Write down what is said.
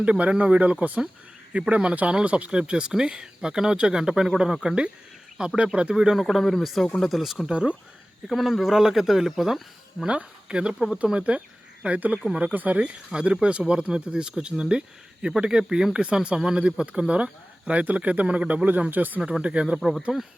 మరెన్నో వీడియోల కోసం ఇప్పుడే మన ఛానల్ సబ్స్క్రైబ్ చేసుకుని పక్కన వచ్చే గంట పైన కూడా నొక్కండి. అప్పుడే ప్రతి వీడియోను కూడా మీరు మిస్ అవ్వకుండా తెలుసుకుంటారు. ఇక మనం వివరాలకైతే వెళ్ళిపోదాం. మన కేంద్ర ప్రభుత్వం అయితే రైతులకు మరొకసారి అదిరిపోయే శుభార్తనైతే తీసుకొచ్చిందండి. ఇప్పటికే PM Kisan Samman Nidhi పథకం ద్వారా రైతులకైతే మనకు డబ్బులు జమ చేస్తున్నటువంటి కేంద్ర ప్రభుత్వం.